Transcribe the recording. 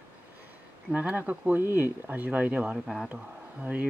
なかなかこういい味わいではあるかなとい